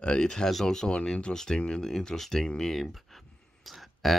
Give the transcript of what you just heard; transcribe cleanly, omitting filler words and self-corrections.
It has also an interesting nib.